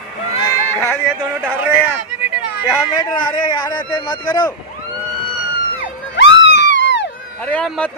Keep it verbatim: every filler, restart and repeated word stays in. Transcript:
यार ये दोनों डर रहे हैं यार, मैं डरा रहे हैं यार, ऐसे मत करो। अरे यार मत।